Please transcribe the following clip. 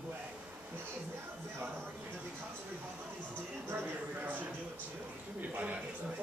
Way. Is that a valid argument that because the Republicans did it, the Democrats should do it too? It can be financial.